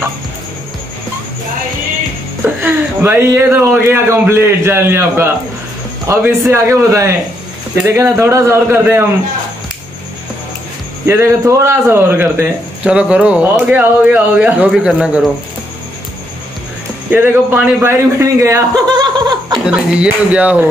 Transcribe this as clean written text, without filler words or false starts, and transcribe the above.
भाई ये तो हो गया कंप्लीट चैलेंज आपका। अब इससे आगे बताएं। ये देखें ना, थोड़ा सा और करते हैं हम, ये देखें थोड़ा सा और करते हैं। चलो करो, हो गया हो गया हो गया, जो भी करना करो। ये देखो पानी बाहर भी नहीं गया। चलिए जी, ये गया हो।